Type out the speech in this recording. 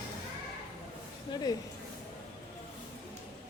ನೋಡಿ.